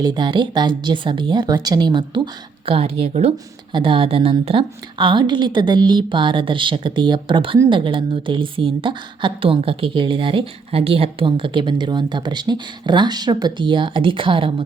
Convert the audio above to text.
ಕೇಳಿದ್ದಾರೆ. ರಾಜ್ಯಸಭೆಯ ರಚನೆ ಮತ್ತು ಕಾರ್ಯಗಳು. ಅದಾದ ನಂತರ ಆಡಳಿತದಲ್ಲಿ ಪಾರದರ್ಶಕತೆಯ ಪ್ರಬಂಧಗಳನ್ನು ತಿಳಿಸಿ ಅಂತ 10 ಅಂಕಕ್ಕೆ ಕೇಳಿದ್ದಾರೆ. ಹಾಗೆ 10 ಅಂಕಕ್ಕೆ ಬಂದಿರುವಂಥ ಪ್ರಶ್ನೆ, ರಾಷ್ಟ್ರಪತಿಯ ಅಧಿಕಾರ.